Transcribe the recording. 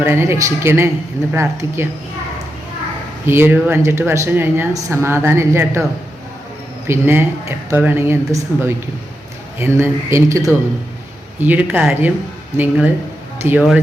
തമ്പുരാനെ രക്ഷിക്കണേ എന്ന് പ്രാർത്ഥിക്കുക. ഈ ഒരു 5-8 വർഷം കഴിഞ്ഞാൽ സമാധാനം ഇല്ല കേട്ടോ. പിന്നെ എപ്പോൾ വേണമെങ്കിൽ എന്ത് സംഭവിക്കും എന്ന് എനിക്ക് തോന്നുന്നു. ഈ ഒരു കാര്യം നിങ്ങൾ തിയോളജി.